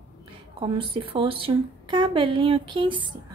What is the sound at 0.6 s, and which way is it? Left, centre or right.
A woman's voice, centre.